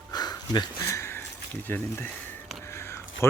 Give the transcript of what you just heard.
네, 이 자리인데.